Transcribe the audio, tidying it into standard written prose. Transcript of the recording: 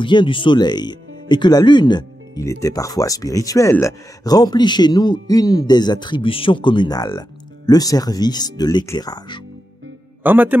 Vient du soleil et que la lune, il était parfois spirituel, remplit chez nous une des attributions communales, le service de l'éclairage. En mathématiques,